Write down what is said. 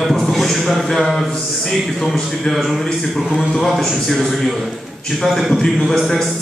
Я просто хочу так для всіх, і в тому числі для журналістів, прокоментувати, щоб всі розуміли. Читати потрібно весь текст.